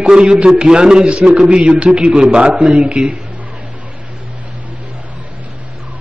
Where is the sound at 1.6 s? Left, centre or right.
Right.